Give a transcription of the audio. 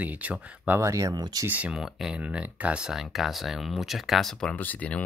Dicho, va a variar muchísimo en casa en casa. En muchas casas, por ejemplo, si tienen